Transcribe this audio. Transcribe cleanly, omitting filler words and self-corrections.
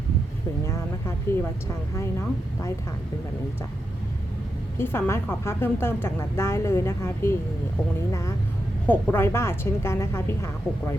สวยงามนะคะ พี่วัดช้างให้เนาะใต้ฐานเป็นแบบนี้จ้ะ พี่สามารถขอภาพเพิ่มเติมจากนัดได้เลยนะคะ พี่องค์นี้นะ600 บาทเช่นกันนะคะ พี่หา600